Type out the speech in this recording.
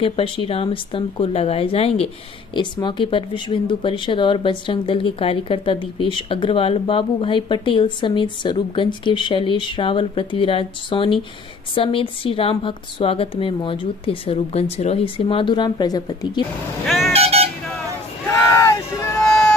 पर श्री राम स्तंभ को लगाए जाएंगे। इस मौके पर विश्व हिंदू परिषद और बजरंग दल के कार्यकर्ता दीपेश अग्रवाल, बाबू भाई पटेल समेत स्वरूपगंज के शैलेश रावल, पृथ्वीराज सोनी समेत श्री राम भक्त स्वागत में मौजूद थे। स्वरूपगंज सिरोही से माधुराम प्रजापति की। जय श्री राम।